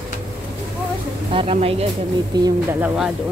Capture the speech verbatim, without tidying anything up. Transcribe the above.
Para may gagamitin yung dalawa doon.